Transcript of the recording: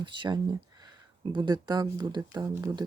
Мовчання. Буде так, буде так, буде.